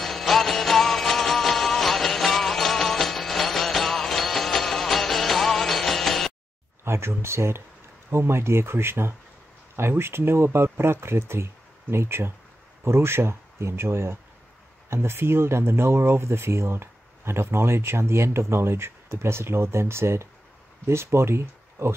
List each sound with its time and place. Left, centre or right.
0.0 s music: centre
6.8 s speech: right